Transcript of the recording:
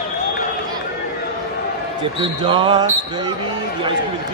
Dippin' Dots, baby. The ice cream of the